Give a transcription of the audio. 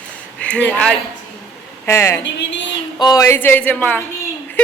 আর হ্যাঁ, ও এই যে মা।